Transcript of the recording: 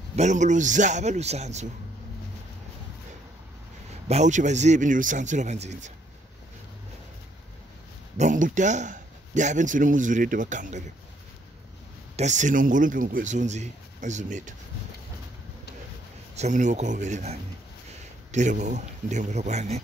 Balembolo zaba lusansu. Bawu ti bazebi ni lusansu lwa banzenza. Bambuta, biabiansoni mu zu dieto bakanga bio. Taseno ngolo mpe mu kwe zonzi mazu meto. Samu ni wo kwa wubele nani. Tele bo, ndembolo kwani.